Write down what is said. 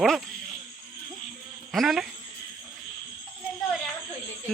പോടാ. വേണ്ട വേണ്ടേ.